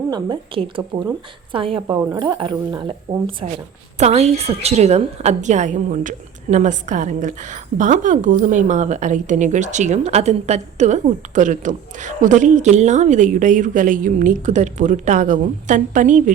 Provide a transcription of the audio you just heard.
நம்ம கேட்க போகிறோம் சாயப்பாவோட அருள்னால. ஓம் சாய்ராம். சாயி சச்சரிதம் அத்தியாயம் 1. நமஸ்காரங்கள். பாபா கோதுமை மாவு அரைத்த நிகழ்ச்சியும் அதன் தத்துவ உட்கருத்தும். முதலில் எல்லாவித இடையூறுகளையும் நீக்குதற் பொருட்டாகவும் தன் பணி